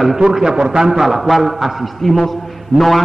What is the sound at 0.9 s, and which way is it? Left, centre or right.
A man's voice, centre.